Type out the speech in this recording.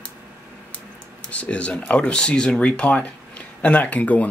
This is an out-of-season repot, and that can go in